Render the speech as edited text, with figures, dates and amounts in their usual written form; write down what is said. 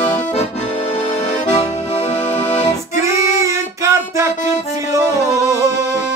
Scrie în cartea cărților.